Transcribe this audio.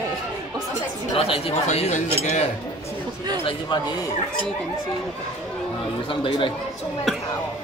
攞細支。我細啲細啲食嘅。攞細支筷子。知點知？啊，魚生俾你。沖咩茶喎？